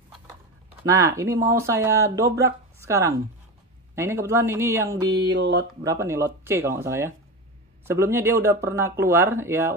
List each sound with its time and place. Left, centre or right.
0.8 s speech: centre
5.3 s speech: right
5.9 s speech: centre